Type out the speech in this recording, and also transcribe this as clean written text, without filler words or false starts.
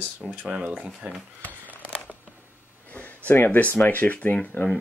Which way am I looking? Hang on. Setting up this makeshift thing.